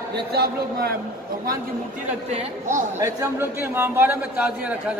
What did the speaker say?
जैसे आप लोग भगवान की मूर्ति रखते हैं, ऐसे हम लोग के इमामबाड़ा में ताजिया रखा।